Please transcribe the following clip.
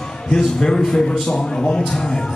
His very favorite song of all time.